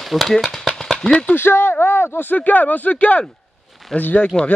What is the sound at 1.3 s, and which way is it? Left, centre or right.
Speech, left.